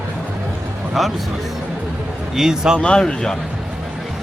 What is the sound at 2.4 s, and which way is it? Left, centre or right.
Speech, centre.